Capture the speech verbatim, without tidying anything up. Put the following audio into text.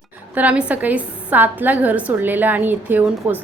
तर आम्ही सकाळी सातला घर सोडलेलं आणि इथे येऊन पोचलो.